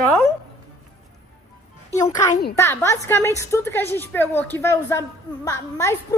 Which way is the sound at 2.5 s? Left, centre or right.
Centre.